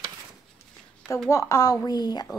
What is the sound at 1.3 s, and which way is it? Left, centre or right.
Speech, left.